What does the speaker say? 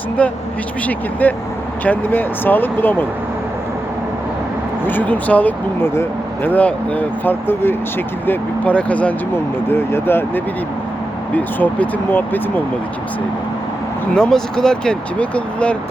Hiçbir şekilde kendime sağlık bulamadım. Vücudum sağlık bulmadı ya da farklı bir şekilde bir para kazancım olmadı ya da ne bileyim bir sohbetim muhabbetim olmadı kimseyle. Namazı kılarken kime kıldılar?